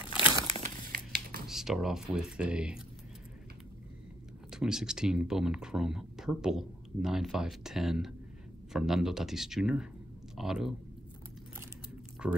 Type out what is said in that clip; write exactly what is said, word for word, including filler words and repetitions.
Start off with a twenty sixteen Bowman Chrome Purple nine five ten Fernando Tatis Junior auto.